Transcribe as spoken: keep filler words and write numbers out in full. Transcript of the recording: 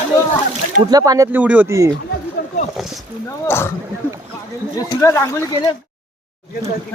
कुठल्या पाण्यातली उडी होती?